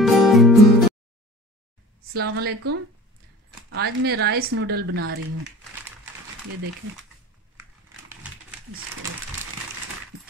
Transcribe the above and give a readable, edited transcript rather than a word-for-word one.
अस्सलाम वालेकुम। आज मैं राइस नूडल बना रही हूँ। ये देखें इसको।